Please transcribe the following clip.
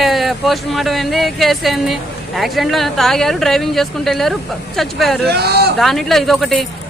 Post mortem ఏంది, case ఏంది? Accident లో తాగారు, డ్రైవింగ్ చేసుకుంటూ వెళ్ళారు, చచ్చిపోయారు. దానిట్లో ఇదొకటి.